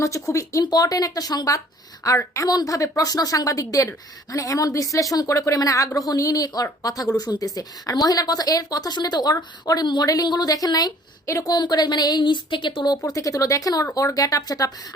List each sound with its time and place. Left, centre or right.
0.0 s speech: left
0.6 s a woman's voice: left
2.0 s a woman's voice: left
9.3 s a woman's voice: left
9.8 s a woman's voice: left
10.1 s a woman's voice: left
11.3 s speech: left
11.5 s speech: left
12.2 s speech: left
13.0 s a woman's voice: left